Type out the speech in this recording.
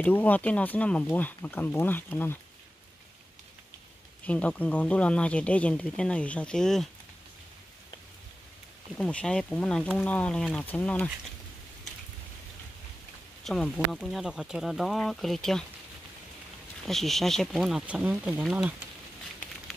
Đủ vào tiền nó sẽ nó mà bố mà cầm bố nó cho nó hiện tại cần còn đủ là nó chỉ để dành từ tiền nó sao chứ thì có một sai cũng muốn làm trong nó là nó chẳng nó nè cho mà bố nó cũng nhớ được họ cho đó đó cái gì chưa ta chỉ sai sẽ bố nó chẳng tiền nó nè.